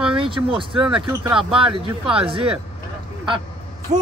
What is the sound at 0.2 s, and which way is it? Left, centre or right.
Speech, centre.